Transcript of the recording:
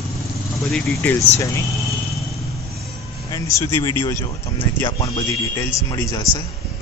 આ બધી ડિટેલ્સ છે એની. એન્ડ સુધી વિડીયો જુઓ, તમને ત્યાં પણ બધી ડિટેલ્સ મળી જશે.